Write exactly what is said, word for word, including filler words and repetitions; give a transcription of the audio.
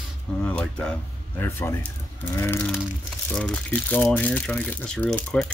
I like that. They're funny. And so just keep going here, trying to get this real quick.